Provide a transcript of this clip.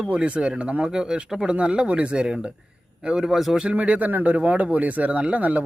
പോലീസുകാരുണ്ട്, നമ്മൾക്ക് ഇഷ്ടപ്പെടുന്ന നല്ല പോലീസുകാരുണ്ട്. ഒരുപാട് സോഷ്യൽ മീഡിയ തന്നെ ഉണ്ട് ഒരുപാട് പോലീസുകാർ, നല്ല നല്ല.